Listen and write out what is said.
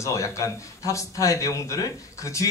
약간 탑스타의 내용들을 그 뒤에.